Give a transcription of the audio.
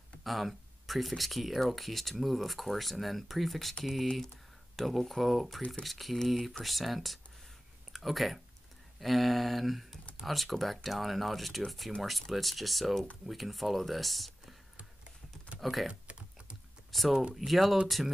Prefix key, arrow keys to move, of course, and then prefix key, double quote, prefix key, percent. Okay, and I'll just go back down and I'll just do a few more splits just so we can follow this. Okay, so yellow to me.